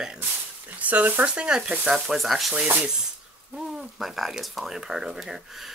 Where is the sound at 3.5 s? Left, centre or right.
Centre.